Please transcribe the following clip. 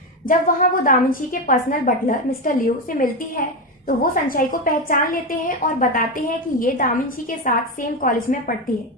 जब वहाँ वो दामिनशी के personal butler mister लियो से मिलती है तो वो सनशाई को पहचान लेते हैं और बताते हैं कि ये दामिनशी के साथ सेम कॉलेज में पढ़ती है।